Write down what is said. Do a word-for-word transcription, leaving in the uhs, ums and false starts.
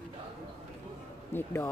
Nhiệt độ.